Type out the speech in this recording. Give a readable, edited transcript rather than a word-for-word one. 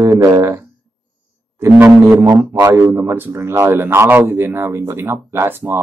இந்த திண்மம், நீர்மம், வாயு இந்த மாதிரி சொல்றீங்களா, அதுல நாலாவது இது என்ன அப்படின்னு பார்த்தீங்கன்னா பிளாஸ்மா.